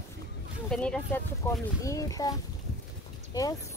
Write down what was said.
Venir a hacer su comidita. Es